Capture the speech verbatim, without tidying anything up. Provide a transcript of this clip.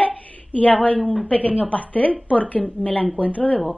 Y hago ahí un pequeño pastel porque me la encuentro de boca.